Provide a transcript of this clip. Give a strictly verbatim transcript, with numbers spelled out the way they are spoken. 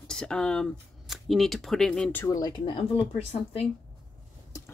Um, you need to put it into a, like an envelope or something.